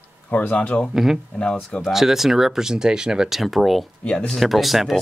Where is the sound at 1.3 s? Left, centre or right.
Centre.